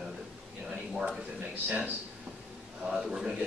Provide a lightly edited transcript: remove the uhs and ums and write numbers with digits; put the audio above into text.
Any market that makes sense, that we're going to get.